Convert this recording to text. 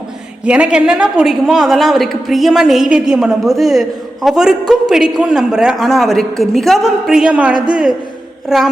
எனக்கு என்னென்ன பிடிக்குமோ அதெல்லாம் அவருக்கு பிரியமாக நெய்வேத்தியம் பண்ணும்போது அவருக்கும் பிடிக்கும்னு நம்புகிறேன். ஆனால் அவருக்கு மிகவும் பிரியமானது.